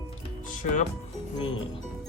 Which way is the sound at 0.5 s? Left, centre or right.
Left.